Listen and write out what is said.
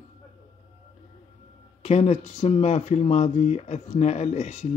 كانت تسمى في الماضي أثناء الاحتلال.